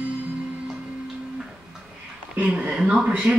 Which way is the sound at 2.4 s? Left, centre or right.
Centre.